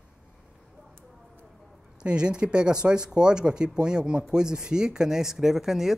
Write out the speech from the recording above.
Tem gente que pega só esse código aqui, põe alguma coisa e fica, né? Escreve a caneta.